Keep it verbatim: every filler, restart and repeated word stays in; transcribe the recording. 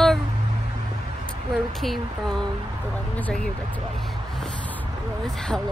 Where we came from. The lighting is right here, that's why. It was hella.